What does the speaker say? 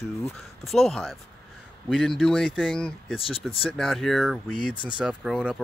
To the Flowhive. We didn't do anything. It's just been sitting out here, weeds and stuff growing up.